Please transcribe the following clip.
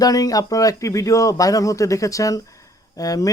ইদানিং আপনারা একটি ভিডিও ভাইরাল হতে দেখেছেন।